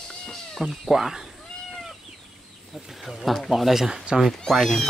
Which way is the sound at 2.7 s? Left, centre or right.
Centre.